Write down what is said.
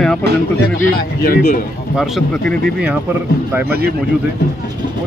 यहाँ पर जनप्रतिनिधि, पार्षद प्रतिनिधि भी यहाँ पर दायमा जी मौजूद है। और